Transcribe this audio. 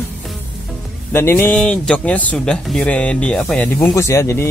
Dan ini joknya sudah dibungkus ya, jadi